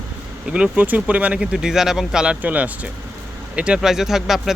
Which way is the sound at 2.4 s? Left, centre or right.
Right.